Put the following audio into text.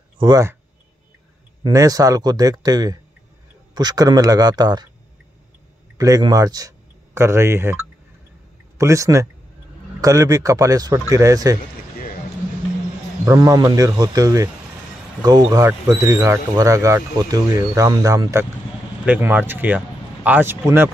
वह नए साल को देखते हुए पुष्कर में लगातार फ्लैग मार्च कर रही है। पुलिस ने कल भी कपालेश्वर तिराहे से ब्रह्मा मंदिर होते हुए गौ घाट, बद्री घाट, वरा घाट होते हुए रामधाम तक फ्लैग मार्च किया। आज पुनः।